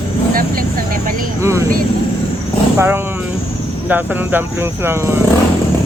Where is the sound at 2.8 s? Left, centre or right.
Centre.